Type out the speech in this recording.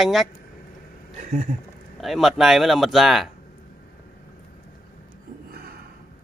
Nhách. Đấy, mật này mới là mật già.